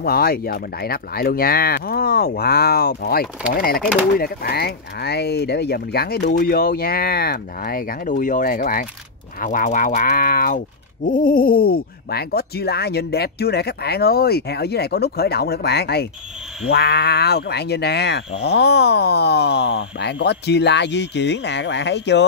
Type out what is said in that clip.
Rồi, giờ mình đậy nắp lại luôn nha. Oh, wow. Rồi, còn cái này là cái đuôi nè các bạn. Đây, để bây giờ mình gắn cái đuôi vô nha. Đây, gắn cái đuôi vô đây các bạn. Wow, wow, wow, wow. Bạn Godzilla nhìn đẹp chưa nè các bạn ơi. Nè, ở dưới này có nút khởi động nè các bạn. Đây. Wow, các bạn nhìn nè. Oh, bạn Godzilla di chuyển nè, các bạn thấy chưa?